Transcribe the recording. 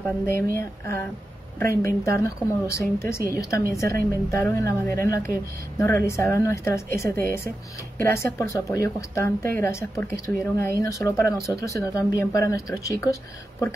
Pandemia a reinventarnos como docentes y ellos también se reinventaron en la manera en la que nos realizaban nuestras STS. Gracias por su apoyo constante, gracias porque estuvieron ahí, no solo para nosotros, sino también para nuestros chicos, porque